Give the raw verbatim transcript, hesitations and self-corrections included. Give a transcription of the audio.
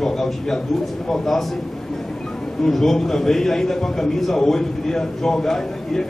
Jogar o time adulto, se botasse no jogo também, ainda com a camisa oito, queria jogar e ainda queria.